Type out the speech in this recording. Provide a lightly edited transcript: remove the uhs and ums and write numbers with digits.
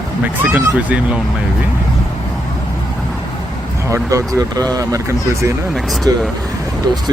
Mexican క్విజీన్లో ఉన్నాయి ఇవి. Hot dogs గట్రా American cuisine. Next toasty.